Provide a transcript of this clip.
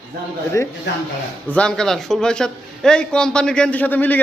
এটি জাম colour. Soul ভাইয়ের সাথে এই কোম্পানির গেঞ্জির সাথে মিলে।